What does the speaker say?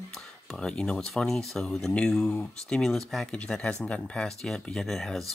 But you know what's funny? So the new stimulus package that hasn't gotten passed yet, but yet it has